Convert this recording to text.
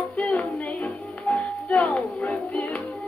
To me, don't refuse.